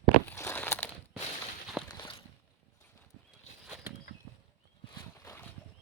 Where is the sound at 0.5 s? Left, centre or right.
Left.